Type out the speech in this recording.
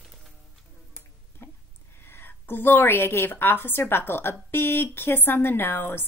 Okay. Gloria gave Officer Buckle a big kiss on the nose